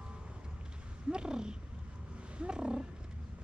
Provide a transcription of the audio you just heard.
Mrr. Mrr.